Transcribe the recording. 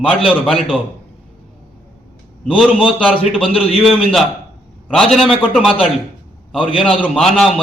ಮಾಡಲಿ ಅವರು ಬ್ಯಾಲೆಟ್. ಅವರು 136 ಸೀಟು ಬಂದಿರೋದು EVM ಇಂದ. ರಾಜೀನಾಮೆ ಕೊಟ್ಟು ಮಾತಾಡಲಿ. ಅವ್ರಿಗೇನಾದರೂ ಮಾನ.